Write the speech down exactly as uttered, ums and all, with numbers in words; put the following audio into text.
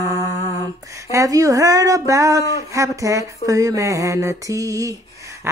Have you heard about Habitat for Humanity?